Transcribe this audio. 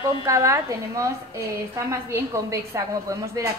Cóncava tenemos, está más bien convexa, como podemos ver aquí.